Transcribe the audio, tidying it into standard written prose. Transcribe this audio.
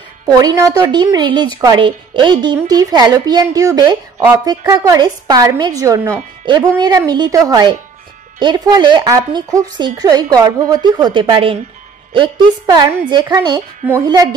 পরিণত ডিম রিলিজ করে। এই ডিমটি ফ্যালোপিয়ান টিউবে অপেক্ষা করে স্পার্মের জন্য এবং এরা মিলিত হয়। এর ফলে আপনি খুব শীঘ্রই গর্ভবতী হতে পারেন। একটি স্পার্ম যেখানে মহিলার